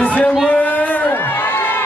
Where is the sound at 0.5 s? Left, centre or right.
Left.